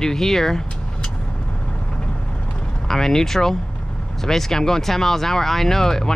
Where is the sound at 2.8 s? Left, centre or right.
Centre.